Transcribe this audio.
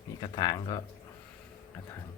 นี่กระถางก็ กระถาง